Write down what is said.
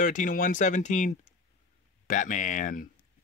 13 and 117, Batman.